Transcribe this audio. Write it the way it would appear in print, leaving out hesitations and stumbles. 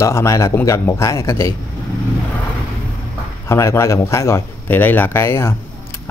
Đó, hôm nay là cũng gần một tháng nha các anh chị. Hôm nay là cũng đã gần một tháng rồi. Thì đây là cái.